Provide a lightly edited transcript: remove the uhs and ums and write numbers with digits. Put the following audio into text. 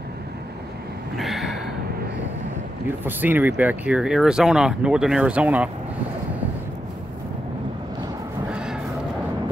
Beautiful scenery back here. Arizona, northern Arizona.